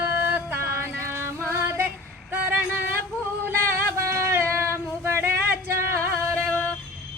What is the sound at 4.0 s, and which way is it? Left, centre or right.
Female singing, right.